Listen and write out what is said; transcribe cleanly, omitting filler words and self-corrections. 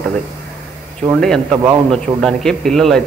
ఉంటుంది. చూడండి ఎంత బాగుందో చూడడానికి. పిల్లలు అయితే.